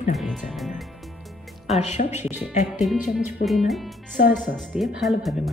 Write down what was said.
হয়ে যাবে না। আর সব শেষে 1 টেবিল চামচ পরিমাণ সয়া সস দিয়ে ভালোভাবে।